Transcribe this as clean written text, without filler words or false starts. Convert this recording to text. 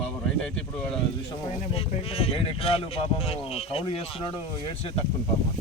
పాపం రైతు అయితే ఇప్పుడు ఆడ చూసాము, 7 ఎకరాలు పాపము కౌలు చేస్తున్నాడు, ఏడ్చే తక్కువ పాపం.